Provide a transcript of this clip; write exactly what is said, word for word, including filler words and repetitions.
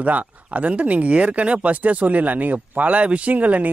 தான். அது வந்து நீங்கள் ஏற்கனவே ஃபஸ்ட்டே சொல்லிடலாம். நீங்கள் பல விஷயங்களை நீங்கள்.